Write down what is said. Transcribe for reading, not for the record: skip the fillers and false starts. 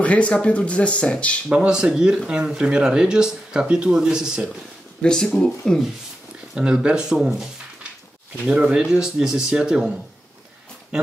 Reis capítulo 17. Vamos a seguir en Primera Reyes, capítulo 17. Versículo 1. En el verso 1. Primero Reyes 17, 1.